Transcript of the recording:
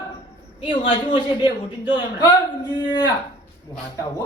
એ વાંચવું હશે બે ઉઠીને જો એમણે. હું હાતા હો.